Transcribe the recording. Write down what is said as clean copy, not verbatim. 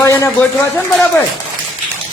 એને ગોઠવા છે ને બરાબર.